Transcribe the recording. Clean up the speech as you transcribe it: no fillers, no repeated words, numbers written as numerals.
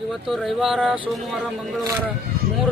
ಇವತ್ತು ರವಿವಾರ, ಸೋಮವಾರ, ಮಂಗಳವಾರ 3.